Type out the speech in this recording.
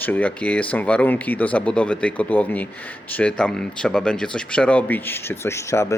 Jakie są warunki do zabudowy tej kotłowni, czy tam trzeba będzie coś przerobić, czy coś trzeba